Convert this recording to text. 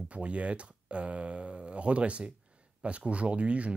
Vous pourriez être redressé, parce qu'aujourd'hui, je ne